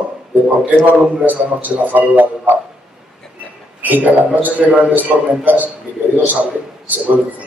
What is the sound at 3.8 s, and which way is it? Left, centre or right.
A man's voice, right.